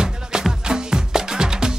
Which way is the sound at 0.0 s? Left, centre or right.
Centre.